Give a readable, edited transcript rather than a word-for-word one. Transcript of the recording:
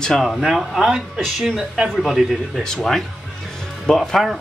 Guitar. Now, I assume that everybody did it this way, but apparently